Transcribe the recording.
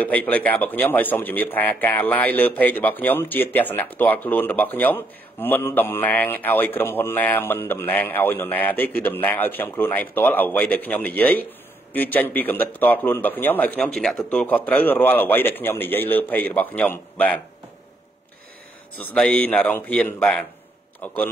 Page ផ្លូវការរបស់ខ្ញុំហើយសូមជំរាបថាការ live លើ page របស់ខ្ញុំជាទស្សនៈផ្ទាល់ខ្លួនរបស់ខ្ញុំមិនតំណាងឲ្យក្រុមហ៊ុនណាមិនតំណាងឲ្យនរណាទេគឺតំណាងឲ្យខ្ញុំខ្លួនឯងផ្ទាល់។អ្វីដែលខ្ញុំនិយាយគឺចេញពីគំនិតផ្ទាល់ខ្លួនរបស់ខ្ញុំហើយខ្ញុំជាអ្នកទទួលខុសត្រូវរាល់អ្វីដែលខ្ញុំនិយាយលើ page របស់ខ្ញុំបាទសួស្តីណារងភៀនបាទអរគុណ។